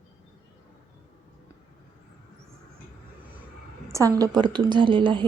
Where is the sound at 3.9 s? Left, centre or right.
Centre.